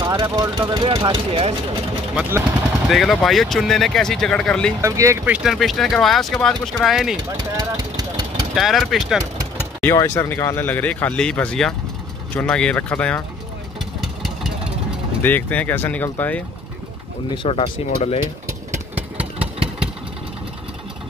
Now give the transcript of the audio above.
सारे बोल्टों पे भी 88 है इसके। मतलब देख लो भाई, चुन्ने ने कैसी जकड़ कर ली। अब कि एक पिस्टन पिस्टन करवाया, उसके बाद कुछ कराया नहीं। टायरर पिस्टन। ये ऑयसर निकालने लग रही है, खाली ही फंस गया, चुन्ना घेर रखा था यहाँ। देखते हैं कैसे निकलता है ये। 1988 मॉडल है ये।